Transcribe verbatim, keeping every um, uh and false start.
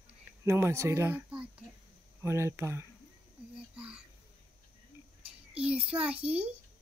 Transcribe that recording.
Nangman sawi la. Aw Lalpa. Isua hi.